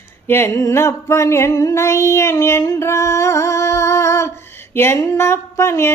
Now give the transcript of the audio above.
என்னப்பன் என்னையன் என்றால் என்னப்பன்.